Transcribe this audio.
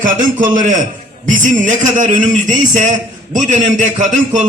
Kadın kolları bizim ne kadar önümüzdeyse bu dönemde kadın kolları.